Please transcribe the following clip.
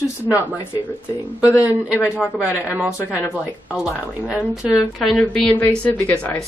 Just not my favorite thing. But then if I talk about it, I'm also kind of like allowing them to kind of be invasive because I